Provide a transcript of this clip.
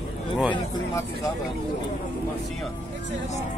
Não é? Climatizado, assim, ó.